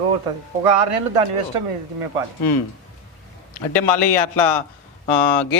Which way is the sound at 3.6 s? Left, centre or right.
Left.